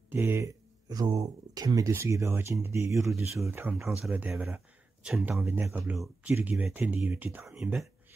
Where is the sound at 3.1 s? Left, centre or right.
Centre.